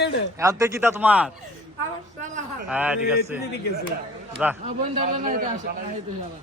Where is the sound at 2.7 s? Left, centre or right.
Centre.